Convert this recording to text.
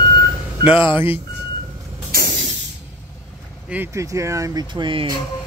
No, he anytime between.